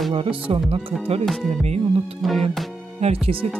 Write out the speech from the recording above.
Sonuna kadar izlemeyi unutmayın. Herkese.